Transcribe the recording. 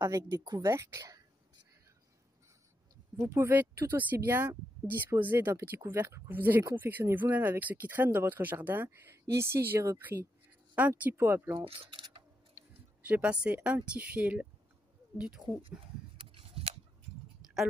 avec des couvercles. Vous pouvez tout aussi bien disposer d'un petit couvercle que vous allez confectionner vous-même avec ce qui traîne dans votre jardin. Ici, j'ai repris un petit pot à plantes. J'ai passé un petit fil du trou à